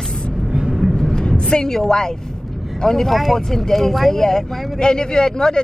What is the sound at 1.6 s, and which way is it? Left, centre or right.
A man's voice, centre.